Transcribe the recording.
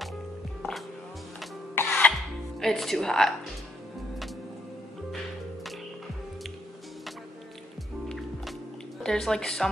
It's too hot. There's like so